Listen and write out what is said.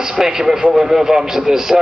Speaker, before we move on to the